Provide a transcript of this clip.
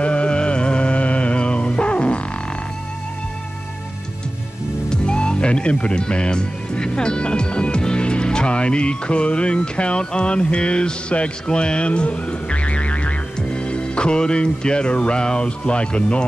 An impotent man. Tiny couldn't count on his sex gland. Couldn't get aroused like a normal.